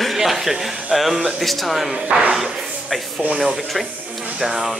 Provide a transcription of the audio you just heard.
Okay, this time a 4-0 victory down.